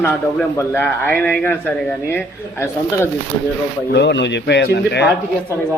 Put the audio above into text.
నా డబ్బులు ఏం పడలే. ఆయన అయినా సరే కానీ ఆయన సొంతగా తీసుకుంటే రూపాయి ఇప్పుడు నువ్వు చెప్పే ఏంటంటే ఇచ్చింది పార్టీకి ఇస్తాడు.